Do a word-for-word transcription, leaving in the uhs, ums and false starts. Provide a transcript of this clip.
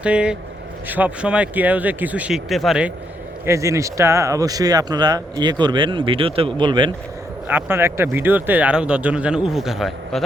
সব সময় কেউ যে কিছু শিখতে পারে, এই জিনিসটা অবশ্যই আপনারা ইয়ে করবেন, ভিডিওতে বলবেন। আপনার একটা ভিডিওতে আরও দশজনের যেন উপকার হয়। কথা।